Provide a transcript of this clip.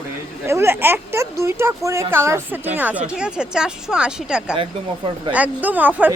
এগুলো একটা দুইটা করে কালার সেটিং আছে, ঠিক আছে? 480 টাকা। একদম অফার প্রাইস। একদম অফার।